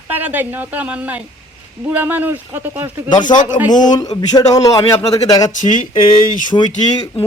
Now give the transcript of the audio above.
টাকা দেয় না তো আমার নাই, বুড়া মানুষ কত কষ্ট করে। দর্শক, মূল বিষয়টা হলো আমি আপনাদেরকে দেখাচ্ছি এই সুইটি।